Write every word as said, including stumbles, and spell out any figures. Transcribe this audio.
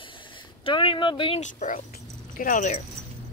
Don't eat my bean sprouts. Get out of there.